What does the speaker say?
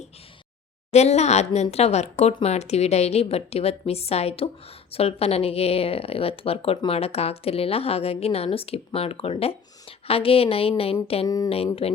ಅದೆಲ್ಲ ಆದ ನಂತರ ವರ್ಕೌಟ್ ಮಾಡ್ತೀವಿ ಡೈಲಿ. ಬಟ್ ಇವತ್ತು ಮಿಸ್ ಆಯಿತು ಸ್ವಲ್ಪ. ನನಗೆ ಇವತ್ತು ವರ್ಕೌಟ್ ಮಾಡೋಕ್ಕಾಗ್ತಿರ್ಲಿಲ್ಲ, ಹಾಗಾಗಿ ನಾನು ಸ್ಕಿಪ್ ಮಾಡಿಕೊಂಡೆ. ಹಾಗೆ 9, 9:10, 9:20.